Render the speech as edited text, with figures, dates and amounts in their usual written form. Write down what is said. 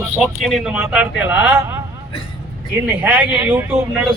ಸೊಕ್ಕಿನಿಂದ ಮಾತಾಡ್ತಿಯಲ್ಲ, ಇನ್ನು ಹೇಗೆ ಯೂಟ್ಯೂಬ್.